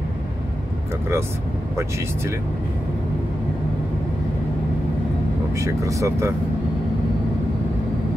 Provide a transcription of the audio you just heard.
Как раз почистили. Вообще красота.